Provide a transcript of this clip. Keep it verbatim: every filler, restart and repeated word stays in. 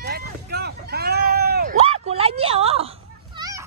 Wow, của lấy nhiều.